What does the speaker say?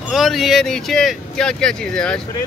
और ये नीचे क्या क्या चीज़ है आज?